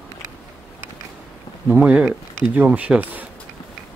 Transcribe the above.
Но мы идем сейчас.